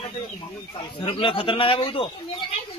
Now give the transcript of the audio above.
सरप लय खतरनाक आहे भाऊ तो.